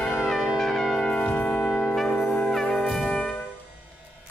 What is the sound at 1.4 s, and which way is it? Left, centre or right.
Trumpet, centre.